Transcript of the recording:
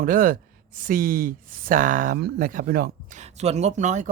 เด้อ 43 นะครับพี่น้อง ส่วนงบน้อยก็